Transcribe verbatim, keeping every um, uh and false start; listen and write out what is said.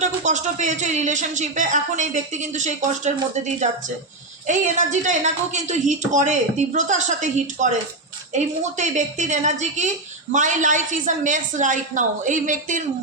খুব কষ্ট পেয়েছে রিলেশনশিপে, এখন এই ব্যক্তি কিন্তু সেই কষ্টের মধ্যে দিয়ে যাচ্ছে। এই এনার্জিটা এনাকেও কিন্তু হিট করে, তীব্রতার সাথে হিট করে। এই মুহূর্তে এই ব্যক্তির এনার্জি কি? My life is a mess right now. এই ব্যক্তির।